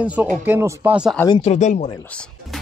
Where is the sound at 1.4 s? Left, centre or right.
Left.